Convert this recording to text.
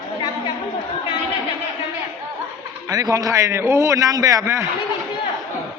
จับข้างบนตรงกลาง อันนี้ของใครเนี่ยโอ้โหนางแบบนะ ไม่มีเสื้อ